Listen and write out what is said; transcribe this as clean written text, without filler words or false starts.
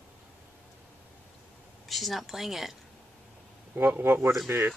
She's not playing it. What would it be?